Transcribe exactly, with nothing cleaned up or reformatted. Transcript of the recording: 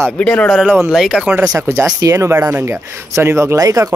Video ನೋಡೋರೆಲ್ಲ ಒಂದು like ಹಾಕೊಂಡ್ರೆ ಸಾಕು, ಜಾಸ್ತಿ ಏನು ಬೇಡ ನನಗೆ. ಸೊ ನೀವು ಇವಾಗ ಲೈಕ್ ಹಾಕೊಂಡು.